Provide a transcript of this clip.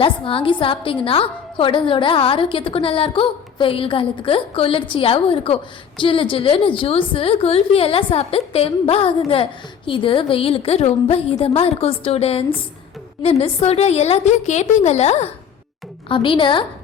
Class வாங்கி சாப்பிட்டீங்கன்னா உடலோட ஆரோக்கியத்துக்கும் நல்லா இருக்கும், வெயில் காலத்துக்கு குளிர்ச்சியாகவும் இருக்கும். ஜில்லு ஜில்லுன்னு ஜூஸு குல்ஃபி எல்லாம் சாப்பிட்டு தெம்பா ஆகுங்க. இது வெயிலுக்கு ரொம்ப இதமா இருக்கும் ஸ்டூடெண்ட்ஸ். இந்த மிஸ் சொல்ற எல்லாத்தையும் கேட்பீங்களா அப்படின்னு.